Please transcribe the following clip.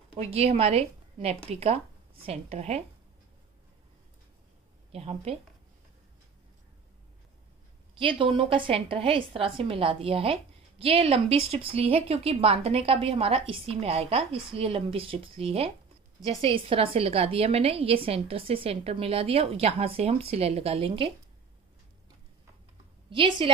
और ये हमारे नेपी का सेंटर है। यहाँ पे ये दोनों का सेंटर है, इस तरह से मिला दिया है। ये लंबी स्ट्रिप्स ली है क्योंकि बांधने का भी हमारा इसी में आएगा, इसलिए लंबी स्ट्रिप्स ली है। जैसे इस तरह से लगा दिया मैंने, ये सेंटर से सेंटर मिला दिया, यहाँ से हम सिलाई लगा लेंगे। ये सिलाई।